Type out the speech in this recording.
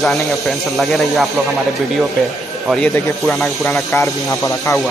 जानेंगे फ्रेंड्स, लगे रहिए आप लोग हमारे वीडियो पे। और ये देखिए पुराना पुराना कार भी यहाँ पर रखा हुआ।